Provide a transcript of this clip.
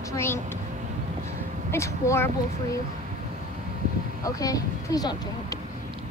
Drink. It's horrible for you. Okay? Please don't drink.